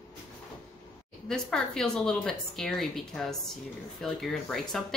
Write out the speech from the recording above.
This part feels a little bit scary because you feel like you're gonna break something.